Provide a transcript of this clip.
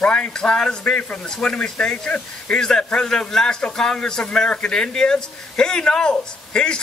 Brian Cladoosby from the Swinomish Nation. He's the president of the National Congress of American Indians. He knows. He's